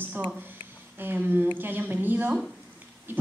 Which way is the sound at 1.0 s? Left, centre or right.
Right.